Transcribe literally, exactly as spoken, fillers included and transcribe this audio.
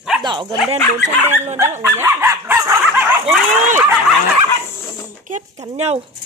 Đỏ gầm đen, bốn chân đen luôn đấy mọi người nhé. Ôi, kiếp cắn nhau.